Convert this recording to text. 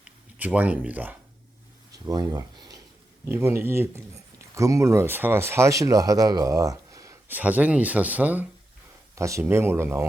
주방입니다. 주방이가 이분이 이 건물을 사실라 하다가 사정이 있어서 다시 매물로 나온.